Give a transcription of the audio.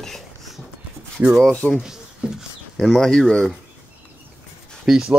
You're awesome and my hero. Peace, love.